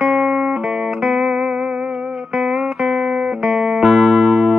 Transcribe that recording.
(no speech)